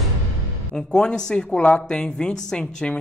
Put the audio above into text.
Um cone circular tem 20 cm.